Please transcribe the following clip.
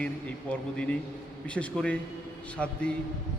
এই পর্বদিনে বিশেষ করে সাধ্বী।